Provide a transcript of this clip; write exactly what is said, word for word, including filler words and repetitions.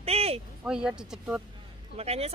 Oh iya, dicedut. Makanya.